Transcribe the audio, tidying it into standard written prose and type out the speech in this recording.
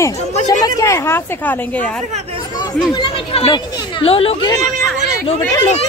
चम्मच क्या है, हाथ से खा लेंगे यार। लो लो लो किरण, लो बेटा लो।